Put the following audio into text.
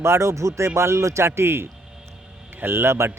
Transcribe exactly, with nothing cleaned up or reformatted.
বারো ভূতে মারল চাটি, খেলনা বাটি।